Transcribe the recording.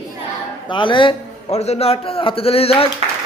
তাহলে ওর জন্য একটা হাতে তালি দেয়।